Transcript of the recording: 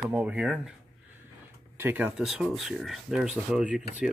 Come over here and take out this hose here. There's the hose. You can see it.